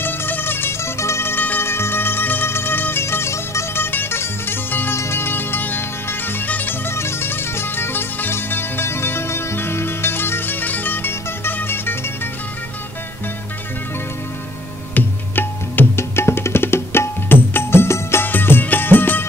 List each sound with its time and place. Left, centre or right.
0.0 s music: left
6.9 s music: left
15.0 s music: left
16.2 s tabla: left
18.2 s music: left